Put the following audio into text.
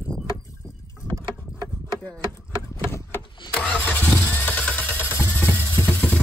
Okay.